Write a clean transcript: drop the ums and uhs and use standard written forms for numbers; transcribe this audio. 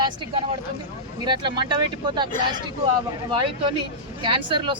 Plastic కనబడుతుంది. మీరు అట్లా మంట పెట్టిపోతే ఆ ప్లాస్టిక్ ఆ వాయుతోని క్యాన్సర్లు.